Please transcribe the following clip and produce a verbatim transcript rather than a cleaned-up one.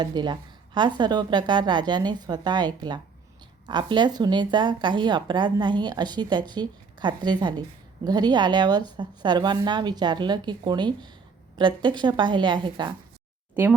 दिला. हा सर्व प्रकार राजाने स्वतः ऐकला. आपल्या सुनेचा काही अपराध नाही अशी त्याची खात्री झाली. घरी आल्यावर सर्वांना विचारलं की कोणी प्रत्यक्ष पाहिले आहे का? तेव्हा.